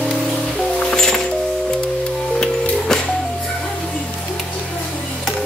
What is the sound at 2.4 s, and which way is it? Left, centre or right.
Music, centre.